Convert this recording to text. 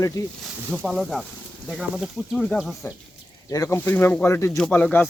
Quality ঝোপালো গাছ দেখেন, আমাদের প্রচুর গাছ আছে এরকম প্রিমিয়াম কোয়ালিটির ঝোপালো গাছ।